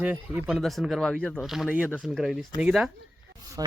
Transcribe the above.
છે, એ પણ દર્શન કરવા આવી જાય તો તમને એ દર્શન કરાવી દઈશ. નિકિતા.